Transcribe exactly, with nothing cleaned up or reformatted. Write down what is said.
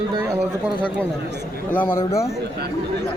আমার তো পরে থাকবো না, তাহলে আমার ওটা।